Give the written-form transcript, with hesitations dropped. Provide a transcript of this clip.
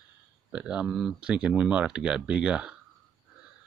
But I'm thinking we might have to go bigger.